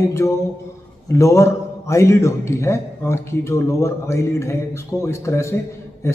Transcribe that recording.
जो lower eyelid होती है, आंख की जो लोअर आईलिड है, इसको इस तरह से।